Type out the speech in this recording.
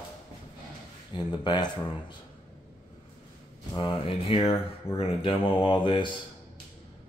In the bathrooms. In here, we're going to demo all this.